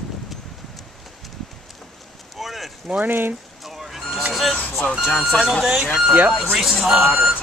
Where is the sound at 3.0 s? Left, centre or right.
Right.